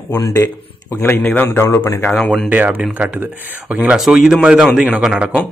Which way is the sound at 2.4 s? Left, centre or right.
Right.